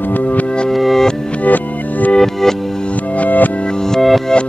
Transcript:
(no speech)